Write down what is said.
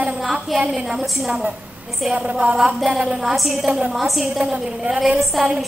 నాకే అని మేము నమ్ముచున్నాము. యేసయ్య ప్రభా, వాగ్దానాలు నా జీవితంలో మా జీవితంలో మీరు నెరవేరుస్తారని.